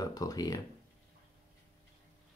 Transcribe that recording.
Purple here.